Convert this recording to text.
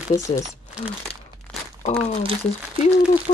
This is, oh, this is beautiful.